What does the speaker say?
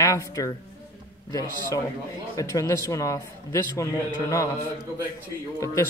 After this. So if I turn this one off, this one won't turn off, but this